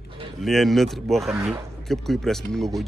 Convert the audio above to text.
Lien neutre boo xam ni képp kuy presse mën nga ko.